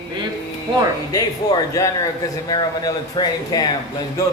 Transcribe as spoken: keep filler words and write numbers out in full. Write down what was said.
Day four. Day four, John Riel Casimero Manila Training Camp. Let's go.